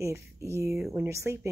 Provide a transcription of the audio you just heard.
When you're sleeping,